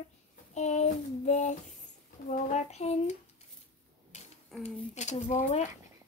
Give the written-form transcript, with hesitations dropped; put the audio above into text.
Is this roller pin. It's a roller.